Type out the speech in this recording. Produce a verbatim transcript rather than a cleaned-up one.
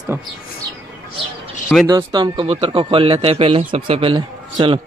तो अभी दोस्तों हम कबूतर को खोल लेते हैं पहले, सबसे पहले। चलो।